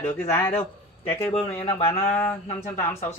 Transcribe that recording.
Được cái giá này đâu. Cái cây bơm này em đang bán 580 600.